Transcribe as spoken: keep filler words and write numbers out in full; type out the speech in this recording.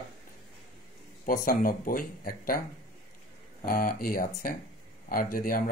পঁচানব্বই একটা ই আছে। আর যদি আমরা